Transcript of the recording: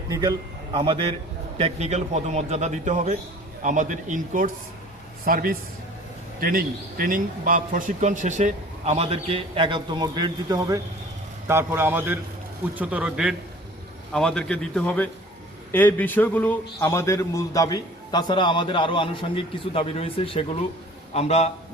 আমাদের টেকনিক্যাল পদমর্যাদা দিতে হবে। আমাদের in-course service training বা প্রশিক্ষণ শেষে আমাদেরকে 11তম গ্রেড দিতে হবে। তারপরে আমাদের উচ্চতর গ্রেড আমাদেরকে দিতে হবে। এই বিষয়গুলো আমাদের মূল দাবি। তাছাড়া আমাদের আরও আনুষঙ্গিক কিছু দাবি রয়েছে, সেগুলো আমরা।